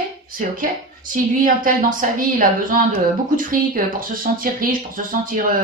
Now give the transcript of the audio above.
C'est ok. Si lui, un tel dans sa vie, il a besoin de beaucoup de fric pour se sentir riche, pour se sentir